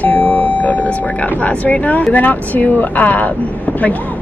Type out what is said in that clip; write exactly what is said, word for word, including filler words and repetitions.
To go to this workout class right now. We went out to um, like.